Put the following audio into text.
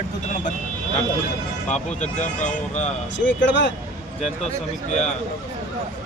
Doctor Babu Jagjivan Ram ಅವರ ಜಯಂತ್ಯೋತ್ಸವ ಸಮಿತಿಯ.